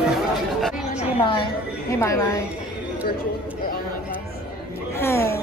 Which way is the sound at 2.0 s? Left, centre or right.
Centre.